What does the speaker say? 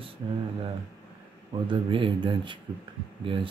Şöyle. O da bir evden çıkıp gelsin.